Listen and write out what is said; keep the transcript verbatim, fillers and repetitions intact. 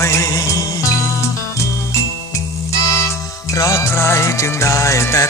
ย รักใครจึงได้แต่